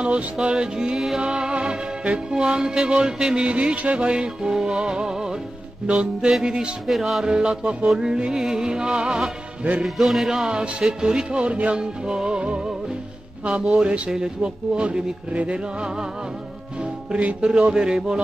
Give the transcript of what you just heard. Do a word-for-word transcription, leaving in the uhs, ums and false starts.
Nostalgia, e quante volte mi diceva il cuor, non devi disperar la tua follia, perdonerà se tu ritorni ancora. Amore, se il tuo cuore mi crederà, ritroveremo la